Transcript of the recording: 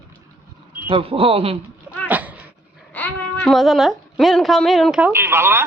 মজা না? মেরুন খাও, মেরুন খাও।